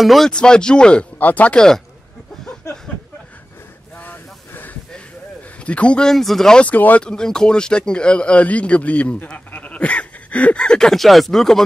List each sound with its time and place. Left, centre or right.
0.0 s speech: centre
0.3 s speech: centre
4.0 s a sound: left
5.6 s speech: centre
6.7 s speech: centre